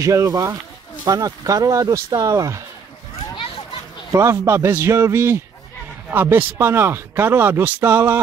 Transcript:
Želva pana Karla Dostála. Plavba bez želvy a bez pana Karla Dostála.